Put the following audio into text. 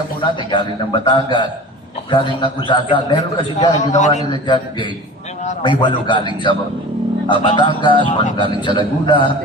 Po natin, galing ng Batangas, galing ng kung saan saan. Meron kasi dyan, ginawa nila dyan, Jay, may walo galing sa Batangas, walo galing sa Laguna.